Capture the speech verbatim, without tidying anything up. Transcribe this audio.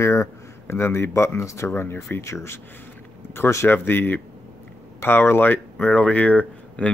Here, and then the buttons to run your features. Of course, you have the power light right over here, and then